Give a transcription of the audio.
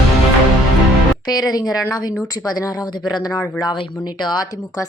பேரறிஞர் அண்ணாவின் 116வது பிறந்தநாள் விழாவை முன்னிட்டு அதிமுக.